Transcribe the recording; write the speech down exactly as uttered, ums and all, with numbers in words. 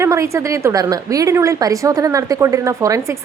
അറിയിച്ചതിനെ തുടർന്ന് വീടിനുള്ളിൽ പരിശോധന നടത്തിക്കൊണ്ടിരുന്ന ഫോറൻസിക്.